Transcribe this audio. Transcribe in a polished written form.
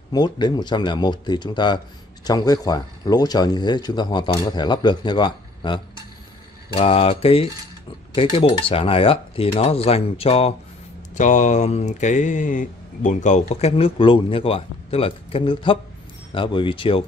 Đến 101 thì chúng ta trong cái khoảng lỗ chờ như thế chúng ta hoàn toàn có thể lắp được nha các bạn. Đó. Và cái bộ xả này á thì nó dành cho cái bồn cầu có két nước lùn nha các bạn, tức là két nước thấp. Đó, bởi vì chiều.